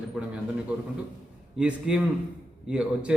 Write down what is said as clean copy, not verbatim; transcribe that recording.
కూడా మీ అందరినీ కోరుకుంటూ, ఈ స్కీమ్ ఈ వచ్చే.